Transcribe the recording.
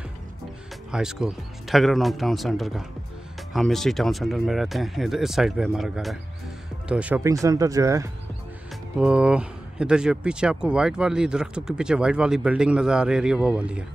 High school Tuggeranong town centre का। हम इसी टाउन सेंटर में रहते हैं, इस साइड पे हमारा घर है। तो शॉपिंग सेंटर जो है वो इधर जो पीछे आपको वाइट वाली दरख्तों के पीछे वाइट वाली बिल्डिंग नज़र आ रही है वो वाली है।